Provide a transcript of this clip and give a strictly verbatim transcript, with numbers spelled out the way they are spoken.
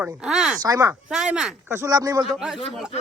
હા. સાયમા? સાયમાં. કશું લાભ નહીં મળતો?